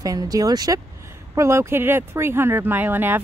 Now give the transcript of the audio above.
In the dealership. We're located at 300 Milan Avenue.